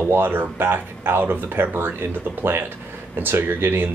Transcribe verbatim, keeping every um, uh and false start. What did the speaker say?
Water back out of the pepper and into the plant. And so you're getting